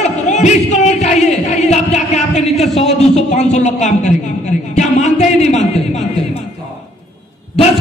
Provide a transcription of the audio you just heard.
20 करोड़ चाहिए, तब जाके आपके नीचे 100, 200, 500 लोग काम करेंगे। क्या मानते ही नहीं मानते? 10।